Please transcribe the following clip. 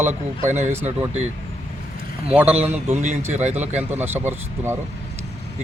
పైన వేసినటువంటి మోటార్లను దొంగిలించి రైతులకు ఎంతో నష్టపరుస్తున్నారు.